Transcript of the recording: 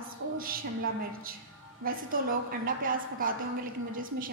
और शिमला मिर्च। वैसे तो लोग अंडा प्याज पकाते होंगे, लेकिन मुझे इसमें।